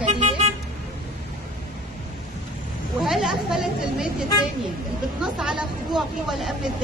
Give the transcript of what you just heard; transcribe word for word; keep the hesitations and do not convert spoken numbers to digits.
وهل أغفلت المادة الثانية اللي بتنص على خضوع قوى الأمن؟